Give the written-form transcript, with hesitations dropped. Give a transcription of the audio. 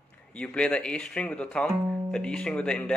You play the A string with the thumb, the D string with the index.